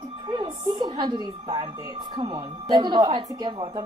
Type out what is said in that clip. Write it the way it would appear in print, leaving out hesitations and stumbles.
Prince. He can handle these bandits. Come on. They're gonna fight together.